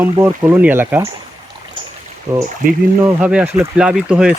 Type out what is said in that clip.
নম্বর colony এলাকা। তো বিভিন্নভাবে আসলে প্লাবিত হয়েছে।